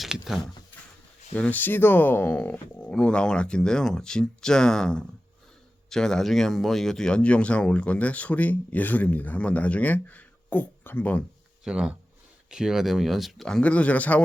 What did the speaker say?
기타. 이거는 시더로 나온 악기인데요. 진짜 제가 나중에 한번 이것도 연주 영상을 올릴 건데 소리 예술입니다. 한번 나중에 꼭 한번 제가 기회가 되면 연습, 안 그래도 제가 4월